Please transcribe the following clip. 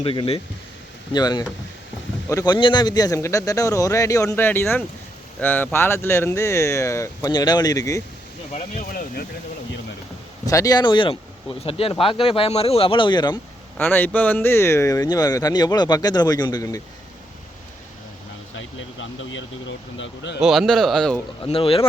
இருக்குண்டு. இங்கே பாருங்க, ஒரு கொஞ்சம் தான் வித்தியாசம். கிட்டத்தட்ட ஒரு அடி 1.5 அடி தான் பாலத்துல இருந்து கொஞ்சம் இடைவெளி இருக்குது. சரியான உயரம், சரியான பார்க்கவே பயமாக இருக்கும், அவ்வளோ உயரம். ஆனால் இப்போ வந்து இங்கே பாருங்க, தண்ணி எவ்வளோ பக்கத்தில் போய் கொண்டு இருக்குண்டு. நாங்கள் சைட்டில் இருக்கிற அந்த உயரத்துக்கு ரோடு இருந்தால் கூட ஓ, அந்த உயரம்.